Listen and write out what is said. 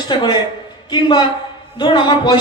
চেষ্টা করে, কিংবা ধরুন আমার পয়সা।